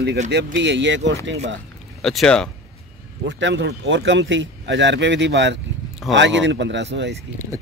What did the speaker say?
कर दी, अब भी यही है कॉस्टिंग बाहर। अच्छा। उस टाइम थोड़ी और कम थी, 1000 रुपये भी थी बाहर की। हाँ, आज के दिन 1500 है इसकी।